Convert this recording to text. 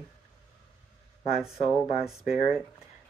By soul, by spirit.